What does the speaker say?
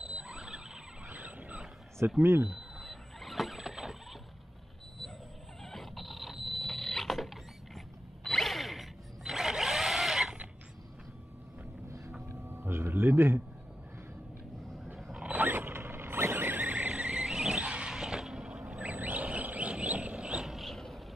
7000. Je vais l'aider.